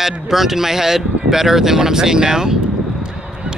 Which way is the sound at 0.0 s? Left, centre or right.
Centre.